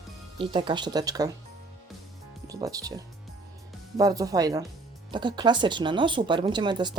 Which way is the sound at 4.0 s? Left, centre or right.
Centre.